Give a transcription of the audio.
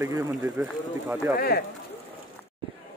लगी हुई मंदिर पे, दिखाते हैं आपको।